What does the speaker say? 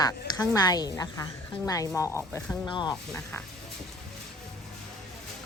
ข้างในนะคะ ข้างในมองออกไปข้างนอกนะคะ